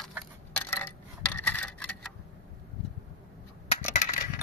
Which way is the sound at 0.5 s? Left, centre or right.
Centre.